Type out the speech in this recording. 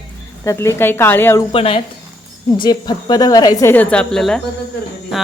त्यातले काही काळे अळू पण आहेत जे फतफद करायचं आहे त्याचं आपल्याला.